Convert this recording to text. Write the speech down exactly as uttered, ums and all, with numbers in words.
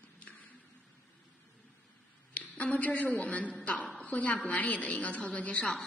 那么这是我们导货架管理的一个操作介绍。